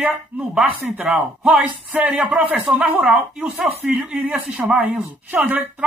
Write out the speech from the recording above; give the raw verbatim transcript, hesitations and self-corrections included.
No Bar Central. Royce seria professor na Rural e o seu filho iria se chamar Enzo. Chandler.